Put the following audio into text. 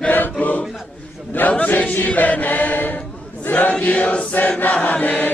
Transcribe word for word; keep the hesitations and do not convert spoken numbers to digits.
Byl kluk, dobře živené, zrodil se na Hané.